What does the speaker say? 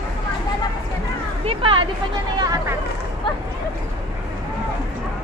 Di pa niya naiatak.